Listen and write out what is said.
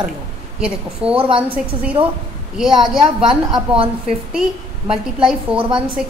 लो। ये देखो 4160, ये आ गया 1/50 मल्टीप्लाई 416।